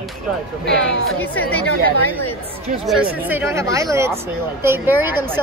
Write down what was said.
He said they don't have eyelids. So since they don't have eyelids, they bury themselves.